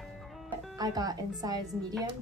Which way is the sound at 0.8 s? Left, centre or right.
Right.